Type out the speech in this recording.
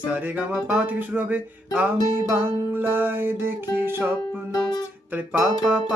সা রে গা মা পা থেকে শুরু হবে। আমি বাংলায় দেখি স্বপ্ন, তাহলে পা পা পা।